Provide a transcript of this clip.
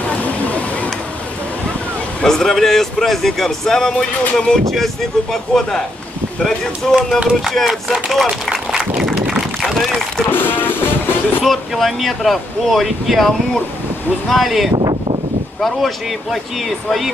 Поздравляю с праздником! Самому юному участнику похода традиционно вручается торт. 600 километров по реке Амур, узнали хорошие и плохие свои.